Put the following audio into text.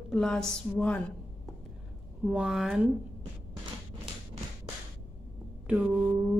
Plus 1, 1, 2.